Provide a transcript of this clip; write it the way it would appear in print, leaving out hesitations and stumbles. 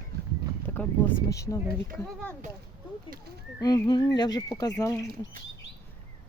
Така була смачна велика. Лаванда. Тут і тут. Угу, я вже показала.